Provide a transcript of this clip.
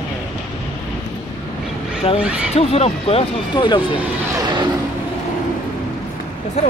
자, 그럼 최우수랑 볼까요? 최우수 또 이리 와보세요. 자, 사람.